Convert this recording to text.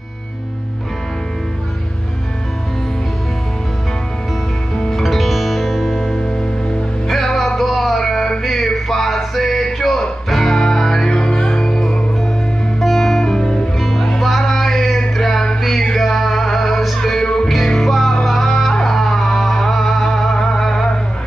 Ela adora me fazer de otário, para entre amigas ter o que falar.